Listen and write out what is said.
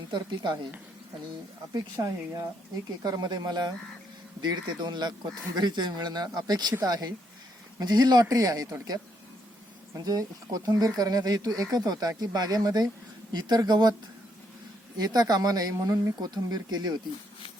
आंतरपीक आहे आणि अपेक्षा आहे या 1 एकरमध्ये मला 1.5 ते 2 लाख कोथिंबीरीचे मिळणं अपेक्षित आहे. म्हणजे ही लॉटरी आहे थोडक्यात. म्हणजे कोथिंबीर करण्याचा हेतू एकच होता की बागेमध्ये इतर गवत येता कामा नये म्हणून मी कोथिंबीर केली होती.